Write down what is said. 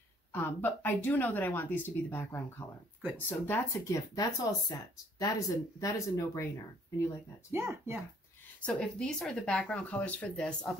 But I do know that I want these to be the background color. Good. So that's a gift. That's all set. That is a no-brainer. And you like that too? Yeah, yeah. So if these are the background colors for this, I'll